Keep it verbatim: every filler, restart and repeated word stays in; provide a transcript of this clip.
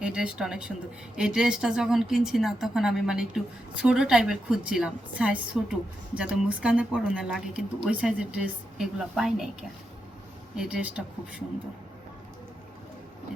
এই ড্রেসটা অনেক সুন্দর। এই ড্রেসটা যখন কিনছি না, তখন আমি মানে একটু ছোট টাইপের খুঁজছিলাম, সাইজ ছোট, যাতে মুস্কানে পরনে লাগে, কিন্তু ওই সাইজের ড্রেস এগুলো পাই নাই কেন। এই ড্রেসটা খুব সুন্দর।